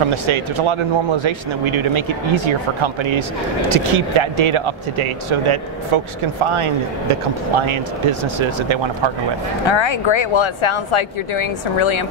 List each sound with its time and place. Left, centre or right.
0.1 s speech: right
9.7 s speech: left